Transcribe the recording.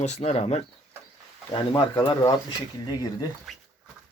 Olmasına rağmen yani markalar rahat bir şekilde girdi.